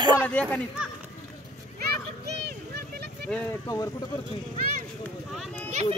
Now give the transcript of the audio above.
बोलायचं एकानीच. ए, कवर कुठं करतोय?